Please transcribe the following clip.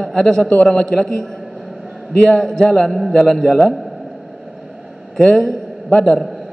Ada satu orang laki-laki, dia jalan-jalan ke Badar.